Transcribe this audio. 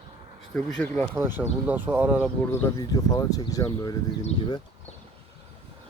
İşte bu şekilde arkadaşlar. Bundan sonra ara ara burada da video falan çekeceğim böyle dediğim gibi.